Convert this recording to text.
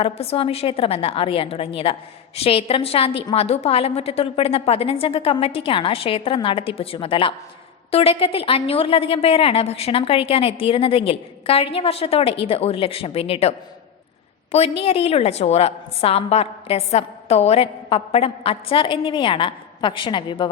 കറുപ്പുസ്വാമി ക്ഷേത്രമെന്ന് അറിയാൻ തുടങ്ങിയത്. ക്ഷേത്രം ശാന്തി മധു പാലമുറ്റത്തുൾപ്പെടുന്ന 15 അംഗ കമ്മിറ്റിക്കാണ് ക്ഷേത്രം നടത്തിപ്പ് ചുമതല. തുടക്കത്തിൽ 500-ലധികം പേരാണ് ഭക്ഷണം കഴിക്കാൻ എത്തിയിരുന്നതെങ്കിൽ കഴിഞ്ഞ വർഷത്തോടെ ഇത് 1 ലക്ഷം പിന്നിട്ടു. പൊന്നിയരിയിലുള്ള ചോറ്, സാമ്പാർ, രസം, തോരൻ, പപ്പടം, അച്ചാർ എന്നിവയാണ് ഭക്ഷണ വിഭവങ്ങൾ.